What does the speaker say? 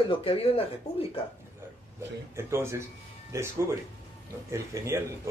Lo que ha habido en la República. Claro. Sí. Entonces, descubre, ¿no?, el genial.